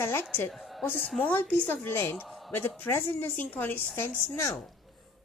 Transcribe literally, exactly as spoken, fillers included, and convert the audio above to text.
Selected was a small piece of land where the present nursing college stands now.